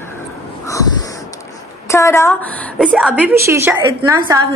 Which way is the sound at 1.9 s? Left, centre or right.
Centre.